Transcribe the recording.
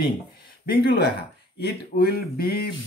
বিংটো লৈ আহা। It will be.